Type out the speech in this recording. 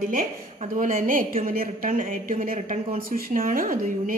അതുപോലെ തന്നെ ഏറ്റവും വലിയ റിട്ടൺ കോൺസ്റ്റിറ്റ്യൂഷനാണ് അത്. യൂണിയൻ.